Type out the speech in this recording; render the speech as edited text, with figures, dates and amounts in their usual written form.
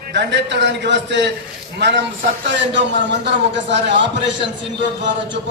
దండెత్తడానికి వస్తే మనం సత్తా ఏందో మనమందరం ఒకసారి ఆపరేషన్ సింధూర్ ద్వారా.